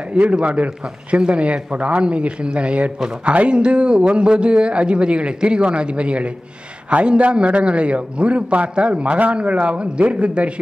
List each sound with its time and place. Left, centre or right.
0.1 s a man's voice: right